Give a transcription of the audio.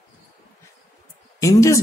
In this